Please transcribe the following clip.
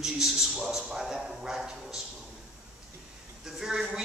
Jesus was by that miraculous moment. The very